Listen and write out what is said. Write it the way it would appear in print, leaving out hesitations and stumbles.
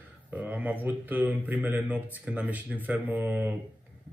Am avut în primele nopți, când am ieșit din fermă,